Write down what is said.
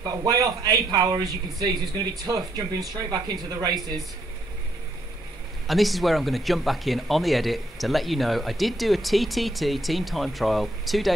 But way off A power, as you can see, so it's going to be tough jumping straight back into the races. And this is where I'm going to jump back in on the edit to let you know I did do a TTT team time trial 2 days.